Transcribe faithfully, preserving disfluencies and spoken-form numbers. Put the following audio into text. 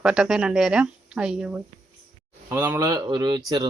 പറ്റൊക്കെ നേരം അയ്യോ പോയി. അപ്പോൾ നമ്മൾ ഒരു ചെറു.